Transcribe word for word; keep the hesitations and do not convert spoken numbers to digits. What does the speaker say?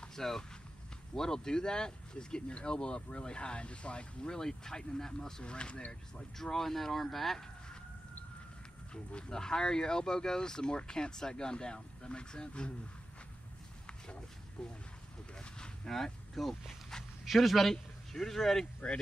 So what'll do that is getting your elbow up really high and just like really tightening that muscle right there, just like drawing that arm back. The Boom, boom, boom. higher your elbow goes, the more it cants that gun down. Does that make sense? Mm-hmm. Got it. Boom. Okay. All right, cool. Shooter's ready. Shooter's ready. Ready.